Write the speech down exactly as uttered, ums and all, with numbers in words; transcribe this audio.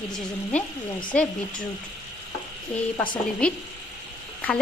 কি দিছে জানেনে? এয়া হৈছে বিটৰুট। এই পাচলিবিধ। খালে।